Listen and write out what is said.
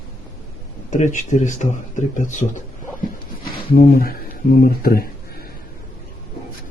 3400, 3500. Номер 3.